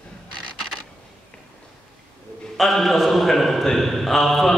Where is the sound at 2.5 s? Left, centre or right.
Centre.